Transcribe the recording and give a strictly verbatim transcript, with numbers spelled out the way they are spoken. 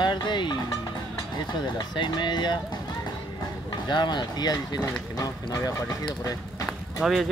Tarde y eso de las seis y media eh, nos llama la tía diciendo de que no, que no había aparecido por ahí. No había.